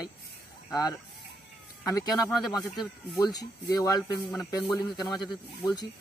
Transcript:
আর আমি কেন আপনাদের বাঁচাতে বলছি যে ওয়ার্ল্ড মানে প্যাঙ্গোলিনকে কেন বাঁচাতে বলছি?